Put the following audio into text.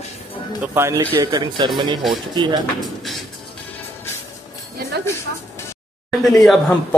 तो finally cake cutting ceremony हो चुकी है। फाइनली अब हम।